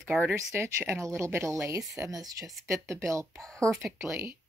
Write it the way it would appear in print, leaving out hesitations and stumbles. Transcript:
Garter stitch and a little bit of lace, and this just fit the bill perfectly.